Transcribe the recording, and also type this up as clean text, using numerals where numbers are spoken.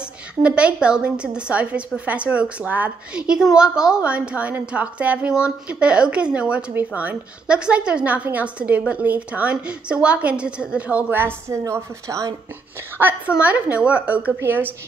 And the big building to the south is Professor Oak's lab. You can walk all around town and talk to everyone, but Oak is nowhere to be found. Looks like there's nothing else to do but leave town, so walk into the tall grass to the north of town. From out of nowhere, Oak appears.